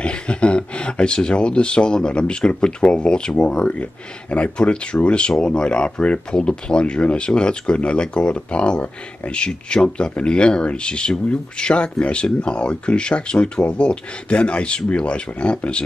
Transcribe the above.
I said, hold this solenoid. I'm just going to put 12 volts. It won't hurt you. And I put it through the solenoid operator, pulled the plunger, and I said, well, that's good. And I let go of the power. And she jumped up in the air, and she said, well, you shocked me. I said, no, it couldn't shock. It's only 12 volts. Then I realized what happened.